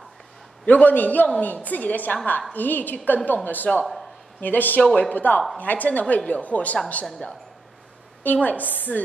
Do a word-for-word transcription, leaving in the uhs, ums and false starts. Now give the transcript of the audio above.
如果你用你自己的想法一意去跟动的时候，你的修为不到，你还真的会惹祸上身的。因为死。